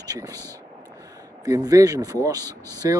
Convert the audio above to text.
Chiefs. The invasion force sailed